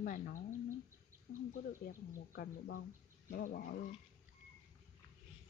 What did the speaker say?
Mà nó không có được đẹp bằng một cần một bông, nó mà bỏ luôn.